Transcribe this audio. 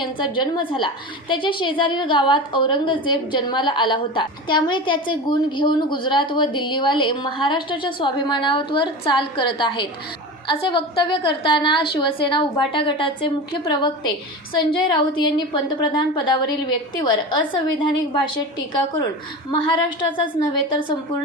यांचा जन्म झाला, त्याच्या शेजारील गावात औरंगजेब जन्माला आला होता. त्यामुळे त्याचे गुण घेऊन गुजरात व दिल्लीवाले महाराष्ट्राच्या स्वाभिमानावर चाल करत आहेत, असे वक्तव्य करताना शिवसेना उबाठा गटाचे मुख्य प्रवक्ते संजय राऊत यांनी पंतप्रधान पदावरील व्यक्तीवर असंवैधानिक भाषेत टीका करून महाराष्ट्राचाच नव्हे तर संपूर्ण